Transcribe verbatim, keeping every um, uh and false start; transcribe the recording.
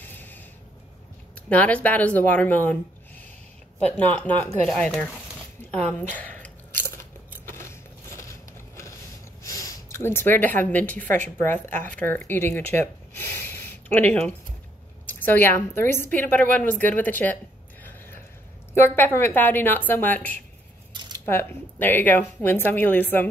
Not as bad as the watermelon, but not, not good either. Um, it's weird to have minty fresh breath after eating a chip. Anywho, so yeah, the Reese's Peanut Butter one was good with a chip. York Peppermint Pattie, not so much. But there you go. Win some, you lose some.